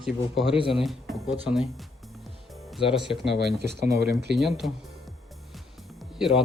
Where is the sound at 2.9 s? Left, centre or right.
Centre.